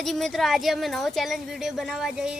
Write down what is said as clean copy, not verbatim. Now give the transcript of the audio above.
જી મિત્રો, આજે અમે નવો ચેલેન્જ વિડીયો બનાવવા જઈ